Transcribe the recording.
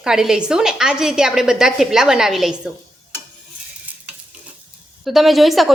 કાઢી લઈશું ને આ જ રીતે આપણે બધા જ થેપલા બનાવી લઈશું. તો તમે જોઈ શકો.